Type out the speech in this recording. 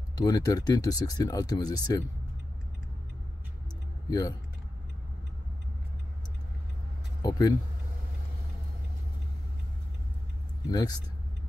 2013 to 16 Altima the same. Yeah. Open. Next.